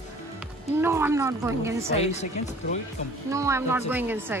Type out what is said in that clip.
No, I'm not going inside. 5 seconds, throw it, come. No, I'm not going inside.